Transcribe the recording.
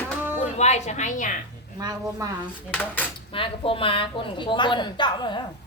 วุ่นวายจะให้หยา มาก็มา มากับพ่อมาคนกับพ่อคน เจ้าเลย